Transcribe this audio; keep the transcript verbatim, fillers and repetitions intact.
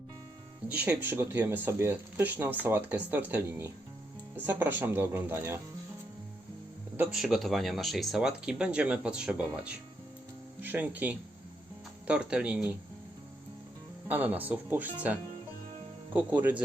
Dzisiaj przygotujemy sobie pyszną sałatkę z tortellini. Zapraszam do oglądania. Do przygotowania naszej sałatki będziemy potrzebować szynki, tortellini, ananasów w puszce, kukurydzy.